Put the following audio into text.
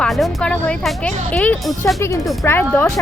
পালন করা হয়ে থাকে। এই উৎসবটি কিন্তু প্রায় 10